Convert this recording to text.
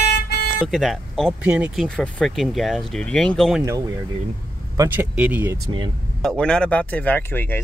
Look at that. All panicking for freaking gas, dude. You ain't going nowhere, dude. Bunch of idiots, man. But we're not about to evacuate, guys.